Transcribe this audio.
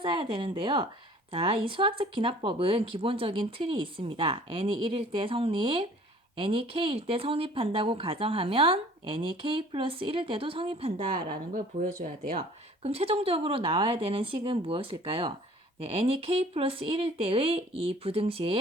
찾아야 되는데요. 자, 이 수학적 귀납법은 기본적인 틀이 있습니다. n이 1일 때 성립, n이 k일 때 성립한다고 가정하면 n이 k 플러스 1일 때도 성립한다라는 걸 보여줘야 돼요. 그럼 최종적으로 나와야 되는 식은 무엇일까요? 네, n이 k 플러스 1일 때의 이 부등식.